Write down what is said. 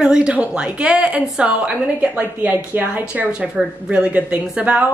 Really don't like it. And so I'm gonna get like the IKEA high chair, which I've heard really good things about.